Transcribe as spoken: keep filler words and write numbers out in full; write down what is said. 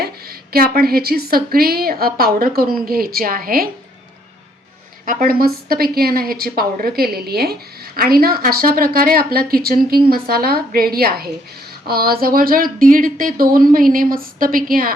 की आपण ह्याची सगळी पावडर करून घ्यायची आहे. आपण मस्तपैकी आहे ना ह्याची पावडर केलेली आहे आणि ना अशा प्रकारे आपला किचन किंग मसाला रेडी आहे. जवळजवळ दीड ते दोन महिने मस्तपैकी.